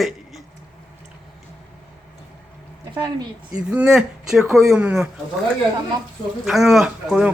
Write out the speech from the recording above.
Efendim Yiğit. İzinle şey koyuyorum bunu. Atalar geldi. Tamam. Sohbet Kanala koyuyorum.